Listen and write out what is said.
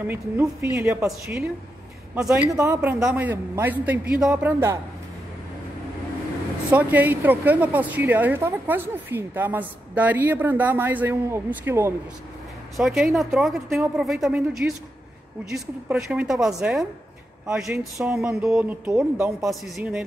No fim ali a pastilha, mas ainda dava para andar mais um tempinho, dava para andar. Só que aí trocando a pastilha, ela já estava quase no fim, tá? Mas daria para andar mais aí alguns quilômetros. Só que aí na troca tu tem um aproveitamento do disco. O disco praticamente estava zero. A gente só mandou no torno, dar um passezinho nele.